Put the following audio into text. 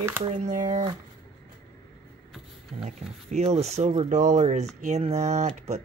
Paper in there. And I can feel the silver dollar is in that, but